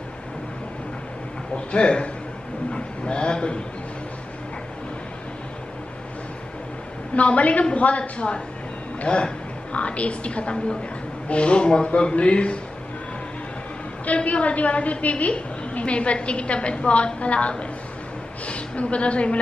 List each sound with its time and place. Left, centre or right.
1.7 s speech: left
2.7 s a sound: left
7.2 s a woman's voice: left
14.0 s a woman's voice: left